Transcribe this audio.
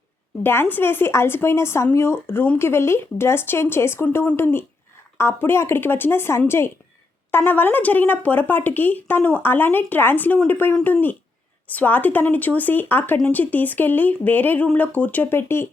Dance వేసి అలసిపోయిన సంయు రూమ్కి వెళ్ళి డ్రెస్ చేంజ్ చేసుకుంటూ ఉంటుంది. అప్పుడే అక్కడికి వచ్చిన సంజయ్ తన వలన జరిగిన పొరపాటుకి తను అలానే ట్రాన్స్లో ఉండిపోయి ఉంటుంది. స్వాతి తనని చూసి అక్కడి నుంచి తీసుకెళ్ళి వేరే రూమ్లో కూర్చోపెట్టి.